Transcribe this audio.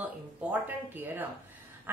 Important theorem.